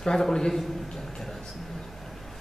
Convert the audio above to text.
في واحد يقول لي كيف؟ الكراسي.